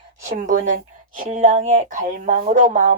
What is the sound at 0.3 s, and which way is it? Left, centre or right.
A woman's voice, right.